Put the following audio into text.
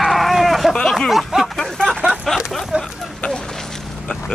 Badaboom.